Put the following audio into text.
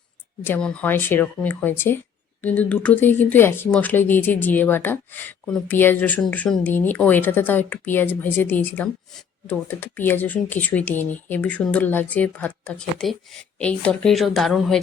যেমন হয় সেরকমই হয়েছে। কিন্তু দুটোতেই কিন্তু একই মশলাই দিয়েছি, জিরে বাটা, কোনো পেঁয়াজ রসুন টসুন দিইনি। ও এটাতে তাও একটু পেঁয়াজ ভেজে দিয়েছিলাম, তো ওতে তো পেঁয়াজ রসুন কিছুই দিইনি। হেবি সুন্দর লাগছে ভাতটা খেতে। এই তরকারিটাও দারুণ হয়েছে।